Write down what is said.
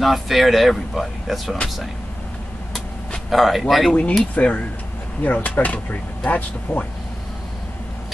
Not fair to everybody. That's what I'm saying. All right. Why do we need fair, special treatment? That's the point.